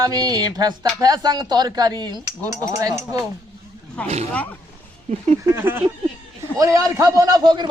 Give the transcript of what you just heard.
আমি ফেস্তা ফেসাং তরকারি গরু গোস্ত রাঁধবো গো। ওরে আর খাবো না ফকির।